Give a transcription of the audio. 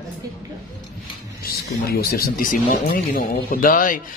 Diyos ko, Maria Joseph Santissimo. Uy, Ginoo ko, day.